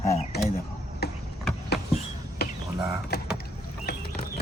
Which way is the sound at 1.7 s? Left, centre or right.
Left.